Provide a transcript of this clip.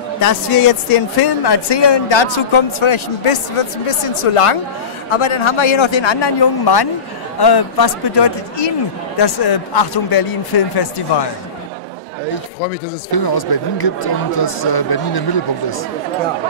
Dass wir jetzt den Film erzählen, dazu kommt es vielleicht ein bisschen, wird's ein bisschen zu lang. Aber dann haben wir hier noch den anderen jungen Mann. Was bedeutet Ihnen das Achtung Berlin Filmfestival? Ich freue mich, dass es Filme aus Berlin gibt und dass Berlin im Mittelpunkt ist. Ja.